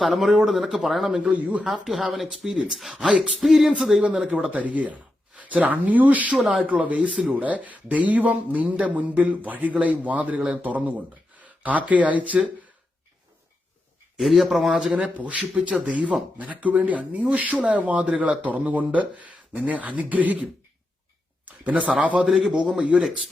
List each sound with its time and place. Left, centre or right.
0.0 s speech: centre
1.1 s speech: right
1.6 s speech: centre
4.3 s speech: right
14.2 s speech: centre
14.9 s speech: right
22.3 s speech: centre
22.7 s speech: right